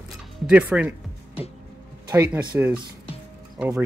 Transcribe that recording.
Different tightnesses over